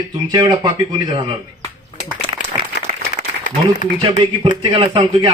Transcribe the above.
तुमच्या एवढा पापी कोणीच राहणार नाही. म्हणून तुमच्यापैकी प्रत्येकाला सांगतो की.